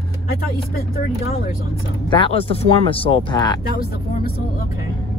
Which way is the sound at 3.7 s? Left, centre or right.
Left.